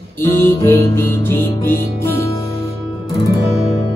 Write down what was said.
E, A, D, G, B, E.